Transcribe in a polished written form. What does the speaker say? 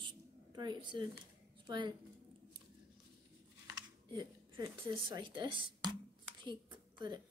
Stripes and when it prints like this. Pink glitter.